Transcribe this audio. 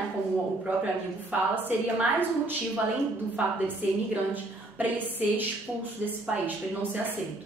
Como o próprio amigo fala, seria mais um motivo, além do fato dele ser imigrante, para ele ser expulso desse país, para ele não ser aceito.